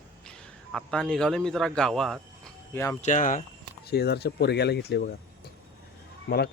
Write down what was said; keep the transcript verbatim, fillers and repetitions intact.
आत्ता निघालो मी जरा गावात. हे आमच्या शेजारच्या पोरग्याला घेतले बघा मला.